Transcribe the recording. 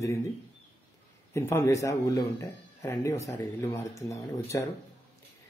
కుదిరింది. ఇన్ఫామ్ చేశా, ఊళ్ళో ఉంటే రండి ఒకసారి ఇల్లు మారుతున్నామని వచ్చారు.